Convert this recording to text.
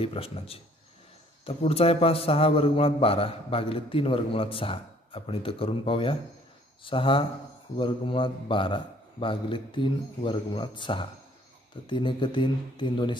प्रश्नाची. तर पुढचा आहे पहा 6 वर्गमुळात 12 भागिले 3 वर्गमुळात 6. आपण इथं करून पाहूया. 6 वर्गमुळात 12 भागिले 3 वर्गमुळात 6. तर 3 1 3, 3 2.